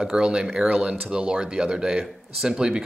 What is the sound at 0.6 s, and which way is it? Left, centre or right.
Speech, right.